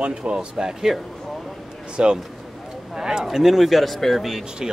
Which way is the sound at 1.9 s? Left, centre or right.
Right.